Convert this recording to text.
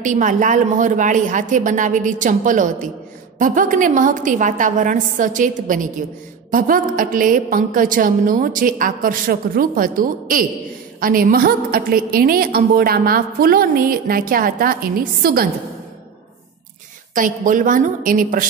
માં લાલ મહોરવાળી હાથે બનાવેલી ચંપલો હતી. ભભકને મહકતી વાતાવરણ સચેત બની ગયું. ભભક એટલે પંકજમનું જે આકર્ષક રૂપ હતું એ, અને મહક એટલે એણે અંબોડામાં ફૂલોની નાખ્યા હતા એની સુગંધ. કંઈક બોલવાનું એની પ્રશ્ન.